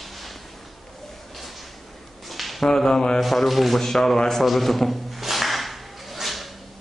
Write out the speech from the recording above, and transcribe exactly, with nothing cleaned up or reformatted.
هذا ما يفعله بشار وعصابته.